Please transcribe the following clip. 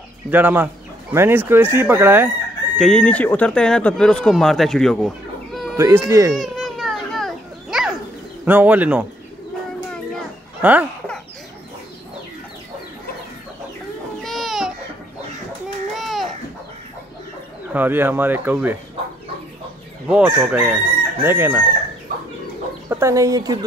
जड़ामा मैंने इसको इसलिए पकड़ा है कि ये नीचे उतरते हैं ना तो फिर उसको मारता है चिड़ियों को, तो इसलिए। नो वाले नो। हाँ और ये हमारे कौवे बहुत हो गए हैं, देखें ना, पता नहीं ये क्यों।